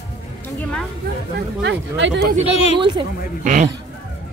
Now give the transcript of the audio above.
¿Alguien más? Ahí te necesito algo dulce.